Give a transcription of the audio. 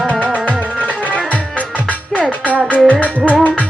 কে কারে।